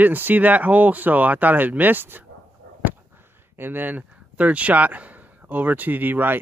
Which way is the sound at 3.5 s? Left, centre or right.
Right.